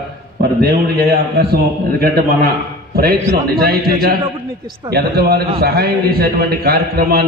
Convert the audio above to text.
మరి దేవుడు ఏ అవకాశం, ఎందుకంటే మన ప్రయత్నం నిజాయితీగా ఎదుటి వారికి సహాయం చేసేటువంటి కార్యక్రమాన్ని.